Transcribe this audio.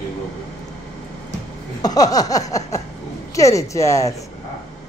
A little bit. Get it, Jazz.